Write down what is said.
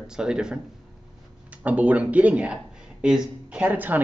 Slightly different. But what I'm getting at is catatonic.